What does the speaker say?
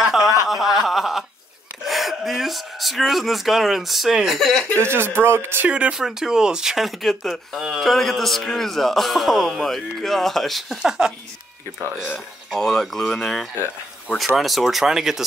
These screws in this gun are insane. It just broke two different tools trying to get the screws out. Oh my gosh. You could probably Yeah. All that glue in there. Yeah. We're trying to get the